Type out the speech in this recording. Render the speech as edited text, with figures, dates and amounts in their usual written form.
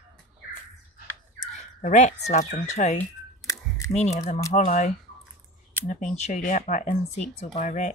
The rats love them too. Many of them are hollow and have been chewed out by insects or by rats.